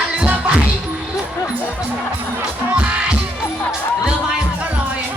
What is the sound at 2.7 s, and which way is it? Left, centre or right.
Music, right.